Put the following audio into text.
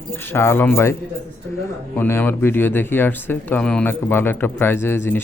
শাহ আলম ভাই, উনি আমার ভিডিও দেখিয়ে আসছে, তো আমি ওনাকে ভালো একটা প্রাইজে জিনিস।